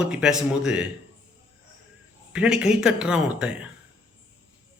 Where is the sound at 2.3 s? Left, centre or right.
Centre.